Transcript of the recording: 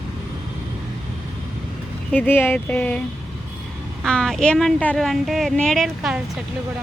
ఇది అయితే ఏమంటారు అంటే నేరేడుకాయల చెట్లు కూడా.